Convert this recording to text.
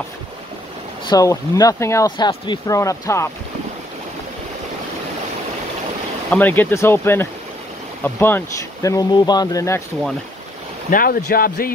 So nothing else has to be thrown up top. I'm gonna get this open a bunch, then we'll move on to the next one. Now the job's easy.